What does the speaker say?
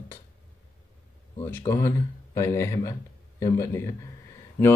Olisikohan? Tai lehmät. En mä tiedä. No.